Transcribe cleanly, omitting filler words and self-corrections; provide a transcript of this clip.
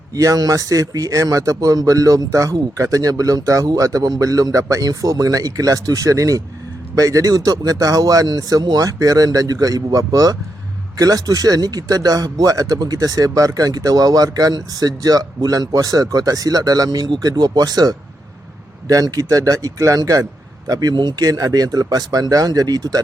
Yang masih PM ataupun belum tahu, katanya belum tahu ataupun belum dapat info mengenai kelas tuition ini. Baik, jadi untuk pengetahuan semua parent dan juga ibu bapa, kelas tuition ni kita dah buat ataupun kita sebarkan, kita wawarkan sejak bulan puasa. Kalau tak silap dalam minggu kedua puasa. Dan kita dah iklankan. Tapi mungkin ada yang terlepas pandang, jadi itu tak.